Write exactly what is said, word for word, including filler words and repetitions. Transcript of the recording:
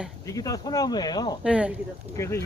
이게 다 소나무예요. 네. 그래서.